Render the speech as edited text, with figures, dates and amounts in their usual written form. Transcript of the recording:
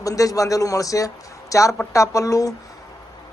બંદેજ બાંધેલું મળશે. ચાર પટ્ટા પલ્લુ.